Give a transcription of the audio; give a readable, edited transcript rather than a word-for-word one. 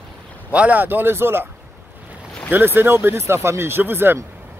Voilà, dans les eaux là. Que le Seigneur bénisse la famille. Je vous aime.